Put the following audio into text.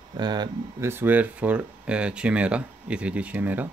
This were for Chimera, E3D Chimera.